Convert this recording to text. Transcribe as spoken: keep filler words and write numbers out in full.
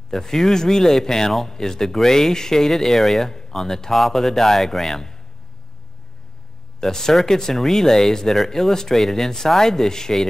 The fuse relay panel is the gray shaded area on the top of the diagram. The circuits and relays that are illustrated inside this shaded